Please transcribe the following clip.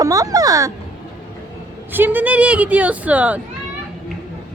Tamam mı? Şimdi nereye gidiyorsun?